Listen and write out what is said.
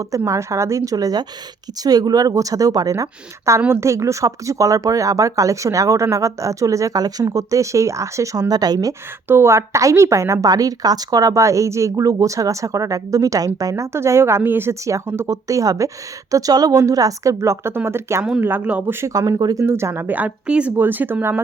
করতে মার সারাদিন চলে যায়, কিছু এগুলো আর গোছাতেও পারে না। তার মধ্যে এগুলো সব কিছু করার পরে আবার কালেকশন 11টা নাগাদ চলে যায় কালেকশন করতে, সেই আসে সন্ধ্যা টাইমে। তো আর টাইমই পায় না বাড়ির কাজ করা বা এই যে এগুলো গোছা গাছা করার একদমই টাইম পায় না। তো যাই হোক, আমি এসেছি, এখন তো করতেই হবে। তো চলো বন্ধুরা, আজকের ব্লগটা তোমাদের কেমন লাগলো অবশ্যই কমেন্ট করে কিন্তু জানাবে। আর প্লিজ বলছি, তোমরা আমার